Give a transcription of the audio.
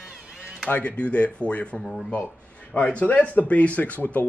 I could do that for you from a remote. All right, so that's the basics with the